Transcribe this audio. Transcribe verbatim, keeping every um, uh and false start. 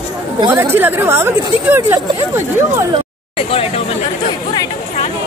बहुत अच्छी लग रही है, वहाँ कितनी क्यूट लगती है, मुझे बोलो। एक और आइटम तो एक और आइटम क्या।